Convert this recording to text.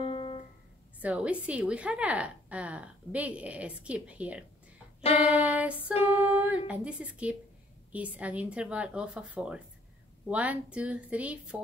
So we see we had a big skip here. Re, sol, and this skip is an interval of a fourth. 1, 2, 3, 4.